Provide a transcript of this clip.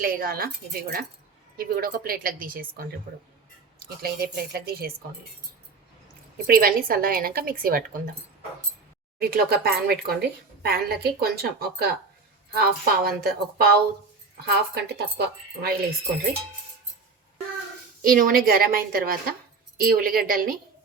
లేగాల. ఇవి కూడా ఒక ప్లేట్లకు తీసేసుకోండి. ఇప్పుడు ఇట్లా ఇదే ప్లేట్లకు తీసేసుకోండి. ఇప్పుడు ఇవన్నీ చల్లగా అయినాక మిక్సీ పట్టుకుందాం. ఇట్లా ఒక ప్యాన్ పెట్టుకోండి. ప్యాన్లకి కొంచెం ఒక హాఫ్ పావు అంత, ఒక పావు హాఫ్ కంటే తక్కువ ఆయిల్ వేసుకోండి. ఈ నూనె గరం అయిన తర్వాత ఈ ఉల్లిగడ్డల్ని